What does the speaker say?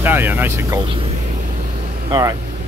Oh yeah, nice and cold. All right.